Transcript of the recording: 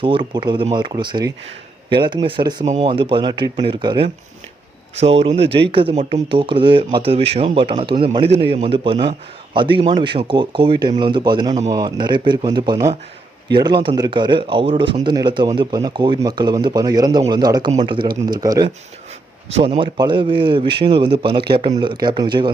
சோறு போடுற விதமாக இருக்கட்டும் சரி, எல்லாத்துக்குமே சரிசமமாக வந்து பார்த்தீங்கன்னா ட்ரீட் பண்ணியிருக்காரு. ஸோ அவர் வந்து ஜெயிக்கிறது மட்டும் தோக்குறது மற்ற விஷயம். பட் ஆனால் வந்து மனிதநேயம் வந்து பார்த்தீங்கன்னா அதிகமான விஷயம். கோவிட் டைமில் வந்து பார்த்தீங்கன்னா நம்ம நிறைய பேருக்கு வந்து பார்த்தீங்கன்னா இடம்லாம் தந்திருக்காரு. அவரோட சொந்த நிலத்தை வந்து பார்த்தீங்கன்னா கோவிட் மக்களை வந்து பார்த்தீங்கன்னா இறந்தவங்களை வந்து அடக்கம் பண்ணுறதுக்கு இடம் தந்திருக்காரு. ஸோ அந்த மாதிரி பல விஷயங்கள் வந்து பார்த்தீங்கன்னா கேப்டன் விஜயகாந்த்.